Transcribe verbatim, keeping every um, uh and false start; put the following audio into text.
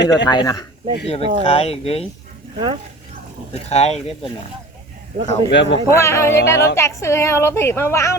มีรถไถนะ อย่าไปขายอีกเด้ ฮะ ไปขายอีกเด้เป็นน่ะ แล้วก็ไป เพราะว่าเขาอยากได้รถจักรซื้อให้เอารถถีบมาว่าเอา